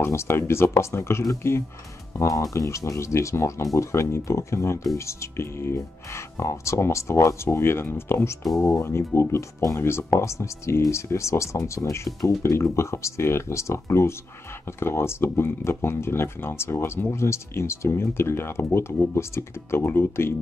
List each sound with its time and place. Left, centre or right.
0.0 s speech: left
2.1 s speech: left